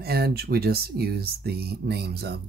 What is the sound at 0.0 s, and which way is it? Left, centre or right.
Speech, right.